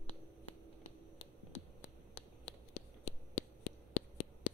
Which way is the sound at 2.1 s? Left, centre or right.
Left.